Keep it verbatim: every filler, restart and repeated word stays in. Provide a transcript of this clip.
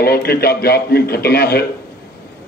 अलौकिक आध्यात्मिक घटना है।